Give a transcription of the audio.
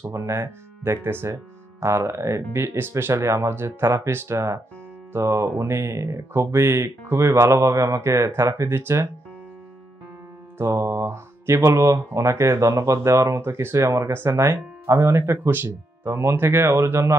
খবর নেয়, দেখতেছে। আর স্পেশালি আমার যে থেরাপিস্ট, তো উনি খুবই খুবই ভালোভাবে আমাকে থেরাপি দিচ্ছে। তো কি বলবো, ওনাকে ধন্যবাদ দেওয়ার মতো কিছুই আমার কাছে নাই। আমি অনেকটা খুশি, তো মন থেকে ওর জন্য।